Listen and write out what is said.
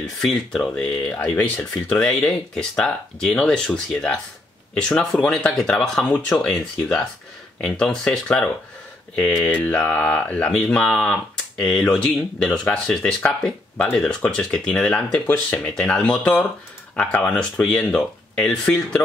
El filtro de, ahí veis el filtro de aire que está lleno de suciedad. Es una furgoneta que trabaja mucho en ciudad. Entonces, claro, la misma, el hollín de los gases de escape, ¿vale? De los coches que tiene delante, pues se meten al motor, acaban obstruyendo el filtro.